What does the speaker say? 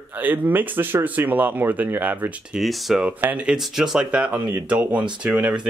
It makes the shirt seem a lot more than your average tee, so, and it's just like that on the adult ones too and everything.